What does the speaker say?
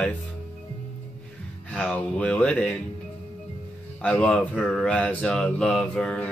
How will it end? I love her as a lover.